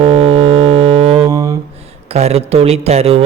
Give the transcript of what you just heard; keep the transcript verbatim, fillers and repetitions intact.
ஓம் கருத்தொளி தருவாய்.